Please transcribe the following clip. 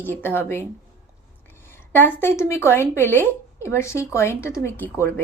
যেতে হবে। রাস্তায় তুমি কয়েন পেলে, এবার সেই কয়েনটা তুমি কি করবে?